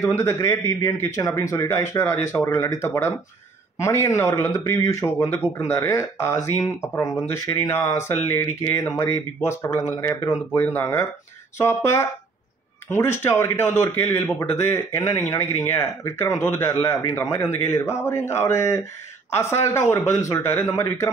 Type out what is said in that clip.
இது வந்து the great Indian kitchen அப்படின்னு சொல்லிட்டு ஐஸ்வர்யா ராஜேஷ் அவர்கள் நடித்த படம். மணியன் அவர்கள் வந்து ப்ரீவியூ ஷோக்கு வந்து கூப்பிட்டுருந்தாரு. அசீம், அப்புறம் வந்து ஷெரீனா, அசல், ஏடிகே, இந்த மாதிரி பிக் பாஸ் பிரபலங்கள் நிறைய பேர் வந்து போயிருந்தாங்க. ஸோ அப்போ முடிச்சுட்டு அவர்கிட்ட வந்து ஒரு கேள்வி எழுப்பப்பட்டது, என்ன நீங்கள் நினைக்கிறீங்க, விக்ரமன் தோத்துட்டார்ல அப்படின்ற மாதிரி வந்து கேள்வி எழுப்ப, அவர் அசால்ட்டாக ஒரு பதில் சொல்லிட்டாரு. இந்த மாதிரி விக்ரம்.